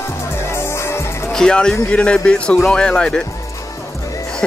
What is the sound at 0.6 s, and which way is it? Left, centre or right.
Music, left.